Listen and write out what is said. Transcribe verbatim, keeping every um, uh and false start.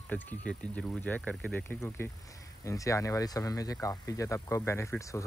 की खेती ज़रूर जो है करके देखें, क्योंकि इनसे आने वाले समय में जो काफ़ी ज़्यादा आपको बेनिफिट्स हो।